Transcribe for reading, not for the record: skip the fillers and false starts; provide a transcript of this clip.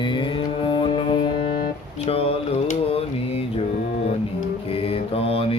মন চলো নিজ নিকেতনে।